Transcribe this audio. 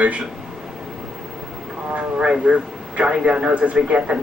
All right, we're jotting down notes as we get them.